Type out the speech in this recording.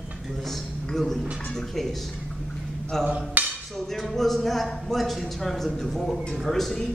Was really the case. So there was not much in terms of diversity.